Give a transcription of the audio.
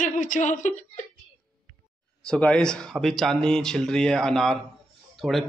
पूछो आप। So guys अभी चांदनी छिल रही है अनार, थोड़े।